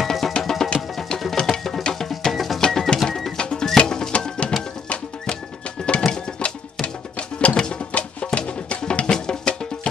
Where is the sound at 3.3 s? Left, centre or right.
Centre.